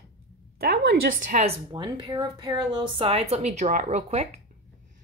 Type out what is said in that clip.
That one just has one pair of parallel sides. Let me draw it real quick.